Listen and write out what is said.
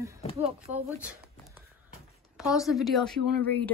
Walk forwards. Pause the video if you want to read it.